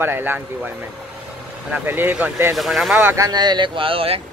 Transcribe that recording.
Para adelante igualmente. Con la feliz y contento, con la más bacana del Ecuador, ¿eh?